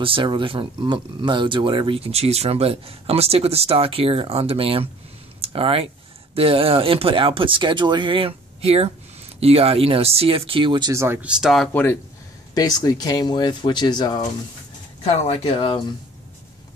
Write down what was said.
With several different modes or whatever you can choose from, but I'm gonna stick with the stock here on demand. All right, the input output scheduler here you got, you know, CFQ, which is like stock, what it basically came with, which is kind of like a